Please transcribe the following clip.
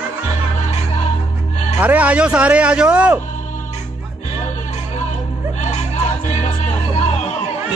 अरे आ जाओ सारे, आ जाओ।